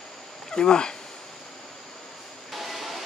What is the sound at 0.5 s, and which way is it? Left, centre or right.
Speech, left.